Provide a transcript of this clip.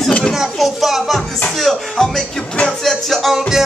7 9 4 5, I conceal. I'll make you bounce at your own damn.